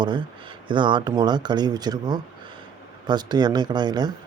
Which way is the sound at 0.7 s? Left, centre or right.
Centre.